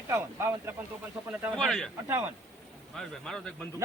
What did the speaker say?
51, 52, 53, 54, 56, 58, 58. મારો તો એક બંદૂક.